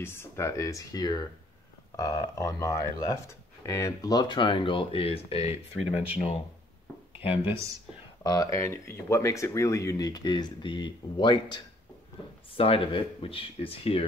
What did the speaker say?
That is here on my left. And Love Triangle is a three-dimensional canvas. And what makes it really unique is the white side of it, which is here.